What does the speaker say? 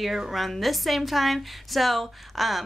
Year around this same time. So